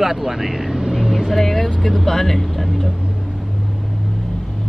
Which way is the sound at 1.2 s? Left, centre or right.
Centre.